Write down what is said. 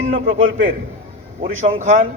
বিভিন্ন প্রকল্পের পরিসংখ্যান।